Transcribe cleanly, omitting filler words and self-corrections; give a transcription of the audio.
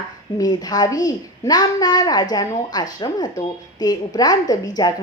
મેધાવી નામના રાજાનો આશ્રમ હતો. તે ઉપરાંત બીજા.